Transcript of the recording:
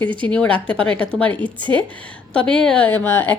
KG চিনিও রাখতে পারো, এটা তোমার ইচ্ছে। তবে 1